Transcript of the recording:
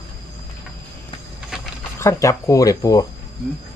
ขั้นจับคู่เด้ปู